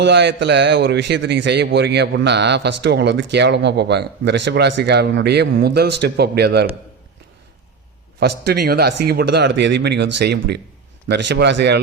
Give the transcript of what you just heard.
சமுதாயத்தில் ஒரு விஷயத்தை நீங்கள் செய்ய போகிறீங்க அப்படின்னா ஃபஸ்ட்டு உங்களை வந்து கேவலமாக பார்ப்பாங்க. இந்த ரிஷபராசிக்காரனுடைய முதல் ஸ்டெப் அப்படியே தான் இருக்கும். ஃபஸ்ட்டு நீங்கள் வந்து அசிங்கப்பட்டு தான் அடுத்து எதையுமே நீங்கள் வந்து செய்ய முடியும். இந்த ரிஷபராசிக்காரர்கள்.